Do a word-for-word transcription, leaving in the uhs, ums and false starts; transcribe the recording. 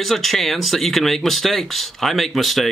There's a chance that you can make mistakes. I make mistakes.